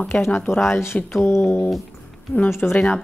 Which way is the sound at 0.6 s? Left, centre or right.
Left.